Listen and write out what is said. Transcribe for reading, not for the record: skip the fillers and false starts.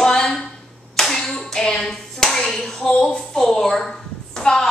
1, 2, and 3, hold 4, 5.